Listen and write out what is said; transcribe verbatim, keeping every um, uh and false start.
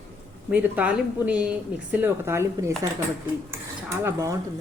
మీరు తాలింపుని మిక్సీలో ఒక తాలింపుని వేశారు కాబట్టి చాలా బాగుంటుంది.